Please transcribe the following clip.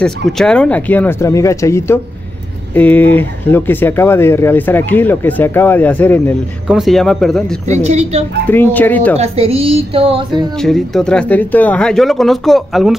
Escucharon aquí a nuestra amiga Chayito, lo que se acaba de realizar aquí, lo que se acaba de hacer en el, ¿cómo se llama? Perdón, discúlpeme. Trincherito. Trincherito. O trasterito. Trincherito, trasterito, ajá. Yo lo conozco, algunos